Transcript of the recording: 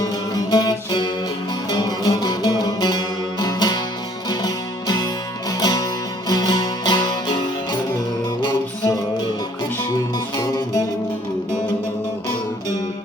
Geçer ağlamam. Ne olsa kışın sonu bahardır.